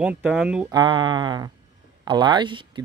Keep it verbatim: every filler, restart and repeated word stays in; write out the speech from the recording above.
Montando a, a laje, que